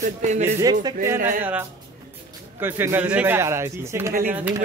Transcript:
ये देख सकते हैं नजारा, कोई फिर नजर नहीं आ रहा है इसमें।